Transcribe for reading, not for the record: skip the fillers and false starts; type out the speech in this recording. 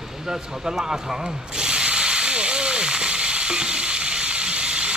我们再炒个腊肠。